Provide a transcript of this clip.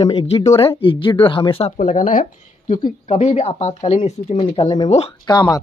Exit door है, exit door हमेशा आपको लगाना है क्योंकि कभी भी आपातकालीन स्थिति में निकलने में वो काम आता है।